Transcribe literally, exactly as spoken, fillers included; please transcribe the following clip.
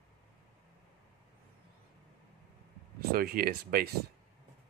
So here is base.